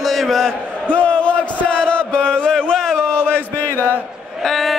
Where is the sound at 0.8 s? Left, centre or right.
Left; by 3.1 s centre.